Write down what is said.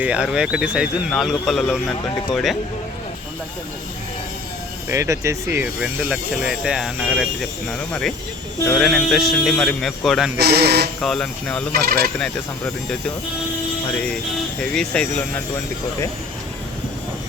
61 size, 4 పళ్ళలో ఉన్నటువంటి కోడే. రేట్ వచ్చేసి 2 లక్షలు అయితే అన్నగారు అయితే చెప్తున్నారు. మరి ఎవరైనా ఇంట్రెస్ట్ ఉండి మరి మేపుకోవడానికి అయితే కావాలనుకునే వాళ్ళు మరి రైతుని అయితే సంప్రదించవచ్చు. మరి హెవీ సైజులో ఉన్నటువంటి కోడే.